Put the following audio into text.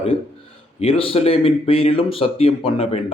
எருசலேமின் பேரிலும் சத்தியம் பண்ண வேண்டாம்.